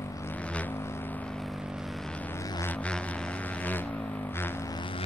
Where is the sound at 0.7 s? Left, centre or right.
Left.